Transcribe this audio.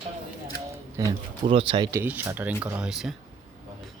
পুরো সাইটেই শাটারিং করা হয়েছে।